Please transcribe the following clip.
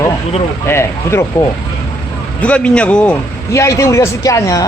부드럽고. 예, 부드럽고. 누가 믿냐고. 이 아이템 우리가 쓸 게 아니야.